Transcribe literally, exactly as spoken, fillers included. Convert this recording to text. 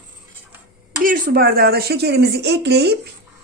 Bir su bardağı da şekerimizi ekleyip.